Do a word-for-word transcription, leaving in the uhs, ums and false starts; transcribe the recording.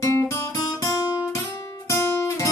(no speech)